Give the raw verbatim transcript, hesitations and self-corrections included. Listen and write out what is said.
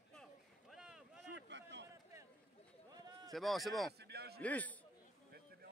Shoot maintenant. C'est bon, c'est bon. Luce.